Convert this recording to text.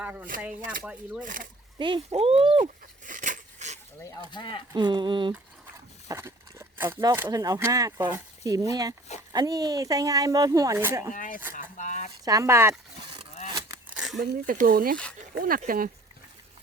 มันใส่ยากกว่าอีลุย นี่โอ้ เลยเอาห้า อืมผักออกดอกเพิ่นเอาห้าก็ทีมเนี่ย อันนี้ใส่ง่ายบ่หัวนี่ก็ ง่าย3 บาท 3 บาท เบิ่งนี่จากโลเนี่ยโอ้หนักจังอะ